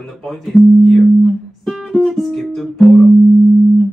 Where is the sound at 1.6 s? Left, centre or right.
Centre.